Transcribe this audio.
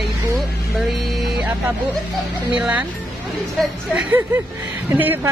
Ibu beli apa, Bu? Cemilan. Ini.